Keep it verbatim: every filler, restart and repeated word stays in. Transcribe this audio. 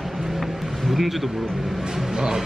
묻은지도 모르고. 아.